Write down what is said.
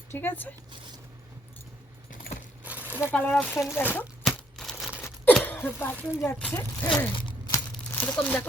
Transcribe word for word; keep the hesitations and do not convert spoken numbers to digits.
ঠিক আছে? এটা কালার অপশন দেখো, পার্পল যাচ্ছে এরকম দেখো।